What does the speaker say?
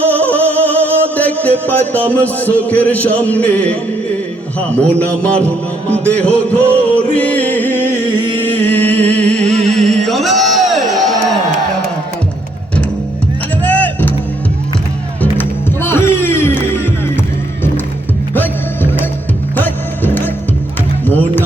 দেখতে পাইতাম চোখের সামনে, মন আমার দেহ ঘড়ি। মন।